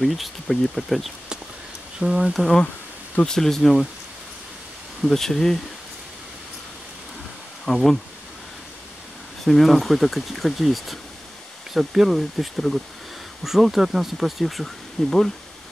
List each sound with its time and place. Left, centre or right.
0.0 s speech: centre
2.0 s speech: right
3.3 s speech: centre
5.0 s speech: centre
7.6 s speech: centre
9.4 s speech: centre